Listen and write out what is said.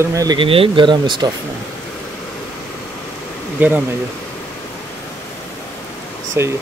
में, लेकिन ये गरम स्टफ में है, गरम है ये, सही है।